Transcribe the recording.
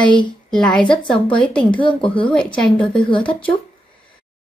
Đây lại rất giống với tình thương của Hứa Huệ Tranh đối với Hứa Thất Trúc.